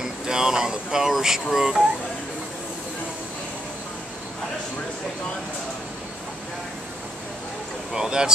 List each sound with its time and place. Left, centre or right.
0.0 s speech: centre
7.9 s speech: centre